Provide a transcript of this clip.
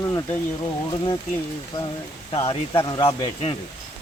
നിന്നിട്ട് ഈ റോഡിന്ന് ടാറി തരണം ഒരു അപേക്ഷയുണ്ട്.